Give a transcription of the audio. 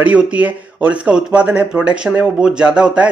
बड़ी होती है और इसका उत्पादन है, प्रोडक्शन है, वो बहुत ज्यादा होता है।